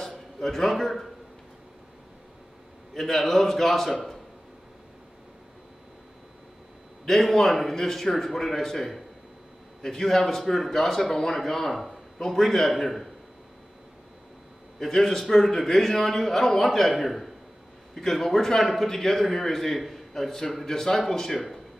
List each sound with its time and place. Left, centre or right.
0.0 s a man's voice: centre
2.9 s a man's voice: centre
7.1 s a man's voice: centre
14.8 s a man's voice: centre